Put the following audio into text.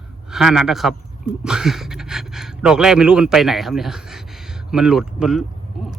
5 นัดนะครับ ดอกแรกไม่รู้มันไปไหนครับเนี่ย มันหลุดมัน